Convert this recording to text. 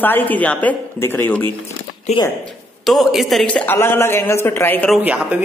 सारी चीज यहाँ पे दिख रही होगी, ठीक है। तो इस तरीके से अलग अलग एंगल्स पे ट्राई करो, यहाँ पे भी।